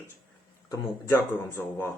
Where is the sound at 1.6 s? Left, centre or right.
Left.